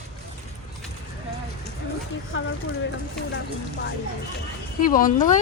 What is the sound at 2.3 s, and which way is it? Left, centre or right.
Speech, left.